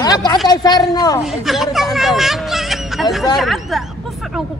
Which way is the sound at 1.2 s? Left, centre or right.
Centre.